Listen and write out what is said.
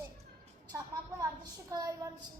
Çakmaklı vardı. Şu kadar yuvanın içinde.